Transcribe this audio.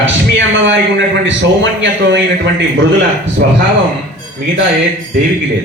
లక్ష్మీ అమ్మవారికి ఉన్నటువంటి సౌమన్యత్వమైనటువంటి మృదుల స్వభావం మిగతా ఏ దేవికి లేదు.